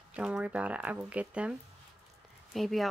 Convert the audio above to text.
Don't worry about it. I will get them. Maybe I'll